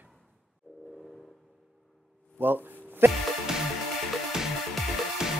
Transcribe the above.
Well,